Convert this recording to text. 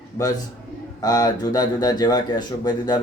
બસ આ જુદા જુદા જેવા કે અશોકભાઈ દુદા.